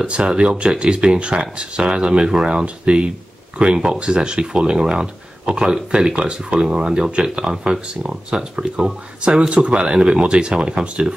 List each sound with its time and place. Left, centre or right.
0.0 s speech: right